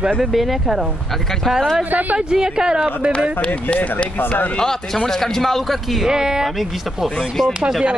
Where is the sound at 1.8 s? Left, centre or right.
Right.